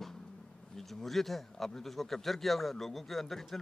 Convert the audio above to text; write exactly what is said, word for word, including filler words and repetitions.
ये जमहूरियत है, आपने तो उसको कैप्चर किया हुआ है। लोगों के अंदर इतने।